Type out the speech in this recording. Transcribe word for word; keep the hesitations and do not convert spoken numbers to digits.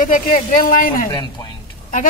ये देखिए drain line है। Drain point. अगर।